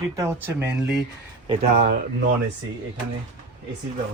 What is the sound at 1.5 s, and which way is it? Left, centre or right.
Speech, right.